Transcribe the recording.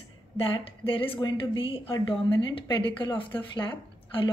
That there is going to be a dominant pedicle of the flap.